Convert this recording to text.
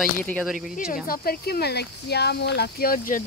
Gli irrigatori quelli giganti. Io non so perché, ma la chiamo la pioggia.